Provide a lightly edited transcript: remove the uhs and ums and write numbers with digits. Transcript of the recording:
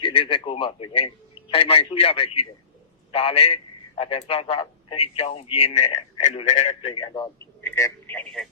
49မှာဆိုရင် ဆိုင်မိုင်ဆုရပဲရှိတယ်။ ဒါလည်း အတဆဆထိကြောင်းပြင်းနဲ့ အဲ့လိုလဲ တရတော့ တကယ်။